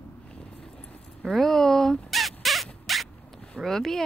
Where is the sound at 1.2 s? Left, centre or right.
Centre.